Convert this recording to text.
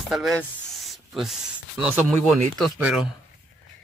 Tal vez, pues, no son muy bonitos, pero.